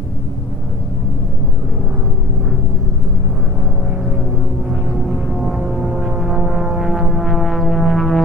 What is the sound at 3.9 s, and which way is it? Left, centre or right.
Music, centre.